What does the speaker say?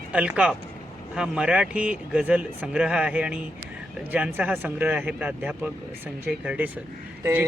अल्काप हा मराठी गझल संग्रह आहे आणि ज्यांचा हा संग्रह आहे प्राध्यापक संजय खर्डे सर. ते.